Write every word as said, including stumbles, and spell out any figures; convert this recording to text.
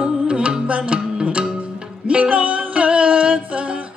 ばの皆さん。